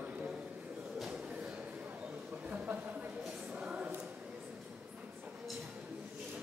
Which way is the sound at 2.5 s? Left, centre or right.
Right.